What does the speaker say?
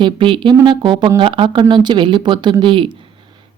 చెప్పి యమున కోపంగా అక్కడి నుంచి వెళ్ళిపోతుంది.